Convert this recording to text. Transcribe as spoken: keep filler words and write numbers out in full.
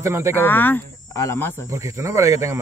¿Manteca dónde? Ah. A la masa. Porque esto no parece que tenga